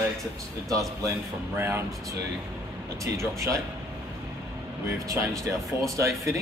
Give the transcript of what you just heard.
It does blend from round to a teardrop shape. We've changed our forestay fitting.